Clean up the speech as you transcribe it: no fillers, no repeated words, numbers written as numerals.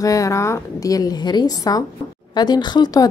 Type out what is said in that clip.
صغيرة ديال الهريسه. غادي نخلطوا.